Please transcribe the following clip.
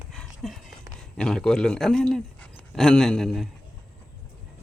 อย่ามากวนลุงอันนี้ อันนี้ อันนี้